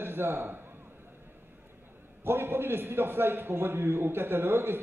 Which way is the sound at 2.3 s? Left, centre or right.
Right.